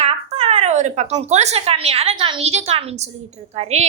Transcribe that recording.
அப்பா வேற ஒரு பக்கம் கொலுசை காமி அதை காமி இதை காமின்னு சொல்லிக்கிட்டு இருக்காரு.